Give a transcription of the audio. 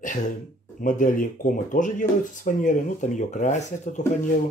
Модели Комо тоже делаются с фанеры, ну там ее красят, эту фанеру.